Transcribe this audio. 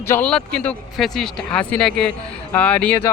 জল্লাদ কিন্তু ফ্যাসিস্ট হাসিনাকে নিয়ে যাওয়া।